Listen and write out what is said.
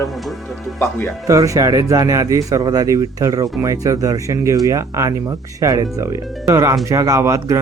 होतो, तर तो पाहूया. तर शाळेत जाण्याआधी सर्वात आधी विठ्ठल रखुमाईचं दर्शन घेऊया आणि मग शाळेत जाऊया. तर आमच्या गावात.